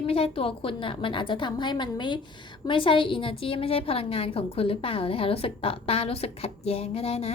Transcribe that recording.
ไม่ใช่ตัวคุณอะมันอาจจะทำให้มันไม่ใช่ energy ไม่ใช่พลังงานของคุณหรือเปล่านะคะ รู้สึกต่อต้านรู้สึกขัดแย้งก็ได้นะ